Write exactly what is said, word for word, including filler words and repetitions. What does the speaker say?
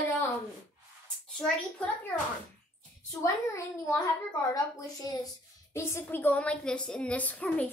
Um, so ready, put up your arm. So when you're in, you wanna have your guard up, which is basically going like this in this formation.